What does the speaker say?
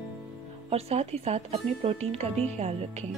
और साथ ही साथ अपने प्रोटीन का भी ख्याल रखें।